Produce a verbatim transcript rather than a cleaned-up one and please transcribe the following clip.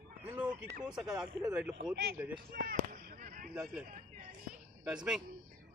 నిన్ను కిక్కు సగం తాకుతలేదు, ఇట్లా పోతుంది జస్ట్. ఇది తాకలేదు. రజ్మి.